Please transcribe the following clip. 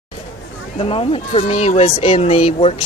The moment for me was in the workshop.